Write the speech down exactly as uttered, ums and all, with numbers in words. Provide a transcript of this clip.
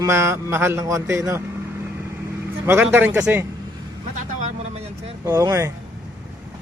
Ma- mahal ng konti, no? Maganda rin kasi. Matatawaran mo naman yan, sir. Oo nga eh.